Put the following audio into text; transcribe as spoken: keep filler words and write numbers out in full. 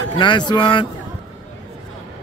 Nice one.